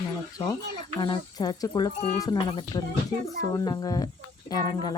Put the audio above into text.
நினச்சோம். ஆனால் சர்ச்சுக்குள்ளே பூசை நடந்துகிட்டு இருந்துச்சு. ஸோ நாங்கள் இறங்கலை.